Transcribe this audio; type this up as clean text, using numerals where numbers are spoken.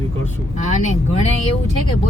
કરશું. હા, અને ઘણે એવું છે કે.